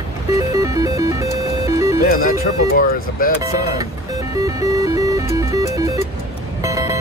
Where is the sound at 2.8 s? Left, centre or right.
Left.